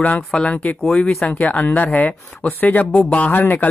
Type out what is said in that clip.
पूर्णांक फलन के कोई भी संख्या अंदर है उससे जब वो बाहर निकल।